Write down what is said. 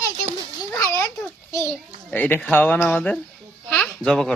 এটা খাওয়াবা না আমাদের? হ্যাঁ। জবা।